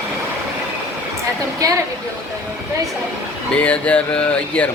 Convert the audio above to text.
આ તમે ક્યારે વિડીયો ઉતાર્યો? કઈ સાલમાં? 2011.